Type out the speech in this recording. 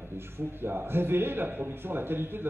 Un des chevaux qui a révélé la production, la qualité de la